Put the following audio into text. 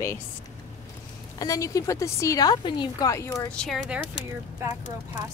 Space. And then you can put the seat up and you've got your chair there for your back row passenger.